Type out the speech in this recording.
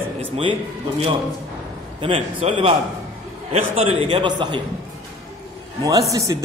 اسمه إيه؟ دمياط. تمام. السؤال اللي بعده، اختر الإجابة الصحيحة. مؤسس.